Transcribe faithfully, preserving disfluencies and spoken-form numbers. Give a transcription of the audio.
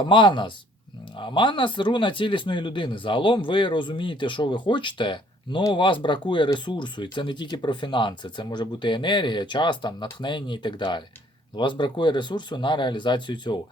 Манас. Манас — руна цілісної людини. Загалом ви розумієте, що ви хочете, але у вас бракує ресурсу. І це не тільки про фінанси, це може бути енергія, час, там, натхнення і так далі. У вас бракує ресурсу на реалізацію цього.